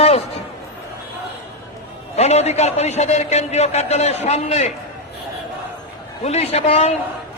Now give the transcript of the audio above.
গণ অধিকার পরিষদের কেন্দ্রীয় কার্যালয়ের সামনে পুলিশ এবং